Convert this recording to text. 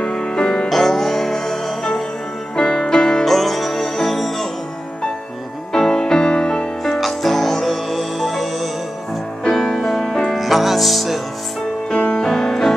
All alone, I thought of myself.